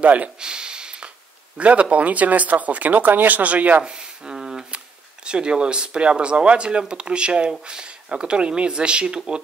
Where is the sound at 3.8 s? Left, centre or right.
Centre.